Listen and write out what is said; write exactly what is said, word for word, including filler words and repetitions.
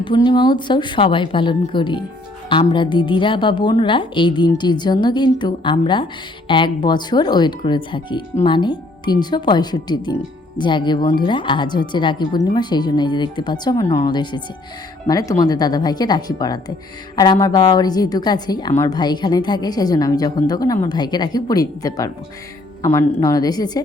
পূর্ণিমা উৎসব সবাই পালন করি। আমরা দিদিরা বা বোনরা এই দিনটির জন্য কিন্তু আমরা এক বছর ওয়েট করে থাকি, মানে তিনশো পঁয়ষট্টি দিন। যাকে বন্ধুরা, আজ হচ্ছে রাখি পূর্ণিমা, সেই জন্য এই যে দেখতে পাচ্ছ আমার ননদ এসেছে, মানে তোমাদের দাদা ভাইকে রাখি পরাতে। আর আমার বাবা বাড়ি যেহেতু কাছেই, আমার ভাই এখানেই থাকে, সেই জন্য আমি যখন তখন আমার ভাইকে রাখি পরিয়ে দিতে পারবো। আমার ননদ এসেছে।